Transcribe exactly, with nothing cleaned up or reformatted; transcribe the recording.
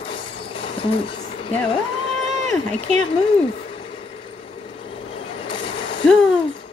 Don't step. Ah, I can't move. Oh.